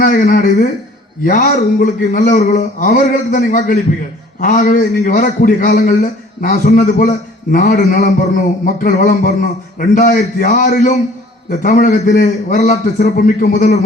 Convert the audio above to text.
ஜனநாயக நாடு இது. யார் உங்களுக்கு நல்லவர்களோ அவர்களுக்கு தான் நீங்கள் வாக்களிப்பீர்கள். ஆகவே நீங்கள் வரக்கூடிய காலங்களில் நான் சொன்னது போல நாடு நலம் பெறணும், மக்கள் வளம் பெறணும். 2006 இந்த தமிழகத்திலே வரலாற்று சிறப்புமிக்க முதல்வர்.